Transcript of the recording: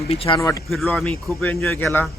बी छान वाट फिरलो आम्ही, खूप एन्जॉय केला.